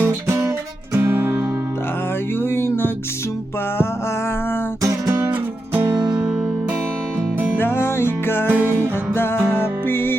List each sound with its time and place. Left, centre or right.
0.0 s music: right
2.4 s music: left
4.8 s music: right
5.2 s music: right
7.6 s music: left
8.4 s music: right
9.1 s music: left